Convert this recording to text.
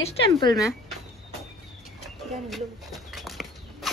इस टेम्पल में।